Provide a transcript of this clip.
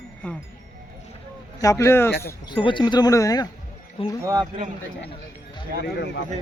हां, ते आपले सोबतचे मित्रमंडळ आहे नाही का? कोण कोण?